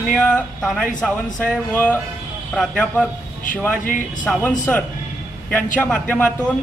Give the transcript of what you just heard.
माननीय तानाजी सावंतसाहेब व प्राध्यापक शिवाजी सावंत सर यांच्या माध्यमातून.